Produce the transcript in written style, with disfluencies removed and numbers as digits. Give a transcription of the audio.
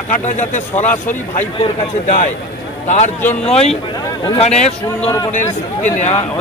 টাকাটা যাতে সরাসরি ভাইপোর কাছে যায় তার জন্যই ওখানে সুন্দরবনের এসপিকে নেওয়া।